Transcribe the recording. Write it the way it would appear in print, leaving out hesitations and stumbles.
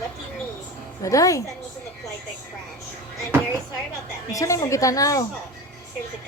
What do you need? Daday, Son was in the flight that crashed. I'm very sorry about that, ma'am. Unsa na imong gitanaw? There was a